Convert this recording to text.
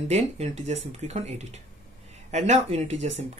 And then you need to just simply click on edit. And now you need to just simply